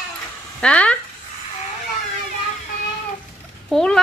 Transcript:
Hah? Pulang.